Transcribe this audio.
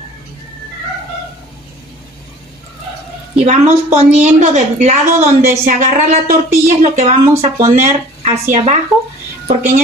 Y vamos poniendo del lado donde se agarra la tortilla es lo que vamos a poner hacia abajo, porque en